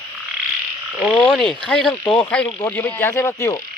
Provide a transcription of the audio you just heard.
โอ้นี่ไข่ทั้งตัวไข่ทุกตัวที่ไปแกงใส่ผักติ้ว